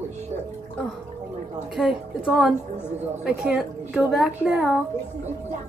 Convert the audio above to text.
Oh, okay, it's on. I can't go back now.